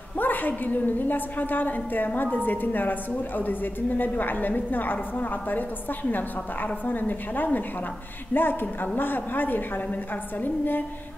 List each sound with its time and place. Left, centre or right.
0.2 s a woman's voice: left